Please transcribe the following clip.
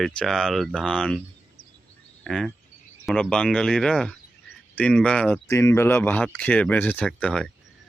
চাল, ধান। হ্যাঁ, আমরা বাঙালিরা তিন বেলা ভাত খেয়ে বেঁচে থাকতে হয়।